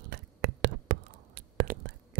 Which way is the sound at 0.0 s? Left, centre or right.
Right.